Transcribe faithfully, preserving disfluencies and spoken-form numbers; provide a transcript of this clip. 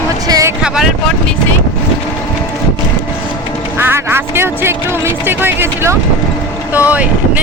হচ্ছে খাবারের পট নিছি। আর আজকে হচ্ছে একটু মিস্টেক হয়ে গেছিলো, তো।